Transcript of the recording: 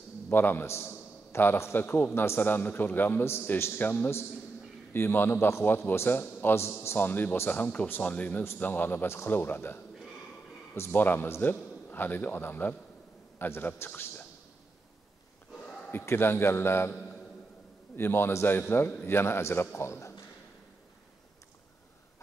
Boramiz. Tarixda ko'p narsalarni ko'rganmiz, eshitganmiz. Iymoni baquvvat bo'lsa, oz sonli bo'lsa ham ko'p sonlini ustidan g'alaba qilaveradi. Biz boramiz deb haligi odamlar ajrab chiqishdi. Ikkilanganlar, iymoni zaiflar yana ajrab qoldi.